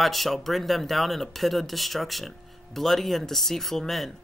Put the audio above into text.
Shall bring them down in a pit of destruction. Bloody and deceitful men.